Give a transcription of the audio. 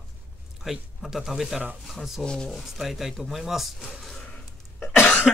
はい、また食べたら感想を伝えたいと思います。